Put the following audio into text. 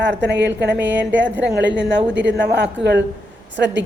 പ്രാർത്ഥന കേൾക്കണമേ. എന്റെ അധരങ്ങളിൽ നിന്ന് ഉതിരുന്ന വാക്കുകൾ ശ്രദ്ധിക്കണമേ.